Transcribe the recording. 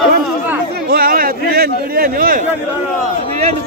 Oya, oya, tulieni, tulieni, oya. Tulieni.